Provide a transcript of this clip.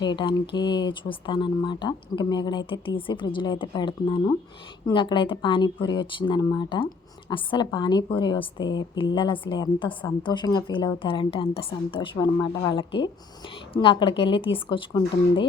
చేయడానికి చూస్తానన్నమాట. ఇంకా మీగడైతే తీసి ఫ్రిడ్జ్లో అయితే పెడుతున్నాను. ఇంకా అక్కడైతే పానీపూరి వచ్చిందనమాట. అస్సలు పానీపూరి వస్తే పిల్లలు అసలు ఎంత సంతోషంగా ఫీల్ అవుతారంటే అంత సంతోషం అనమాట వాళ్ళకి. ఇంకా అక్కడికి వెళ్ళి తీసుకొచ్చుకుంటుంది.